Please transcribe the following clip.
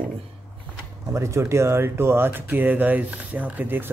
हमारी छोटी अल्टो आ चुकी है गाइस, यहाँ पे देख।